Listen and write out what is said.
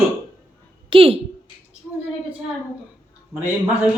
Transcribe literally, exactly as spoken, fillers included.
কি? কেমন যেন একটা ছায়ার মতো। মানে এই মাথায়।